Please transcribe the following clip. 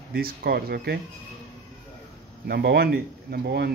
These codes, okay? Number one.